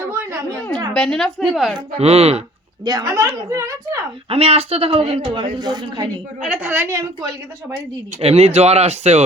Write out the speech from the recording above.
Banana flavour. হুম। আমি আস্তে আস্তে খাবো কিন্তু, আমি কিন্তু ওজন খাইনি। একটা থালা নিয়ে আমি কলকাতা সবাই দিয়ে দিই। এমনি জ্বর আসছে।